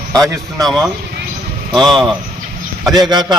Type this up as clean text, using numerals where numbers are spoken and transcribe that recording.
ఆశిస్తున్నాము. అదేకాక.